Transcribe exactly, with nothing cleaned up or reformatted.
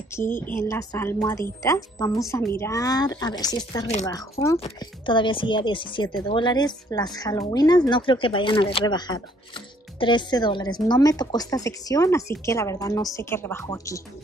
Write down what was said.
Aquí en las almohaditas. Vamos a mirar a ver si está rebajó. Todavía sigue a diecisiete dólares. Las Halloweenas no creo que vayan a haber rebajado. trece dólares. No me tocó esta sección, así que la verdad no sé qué rebajó aquí.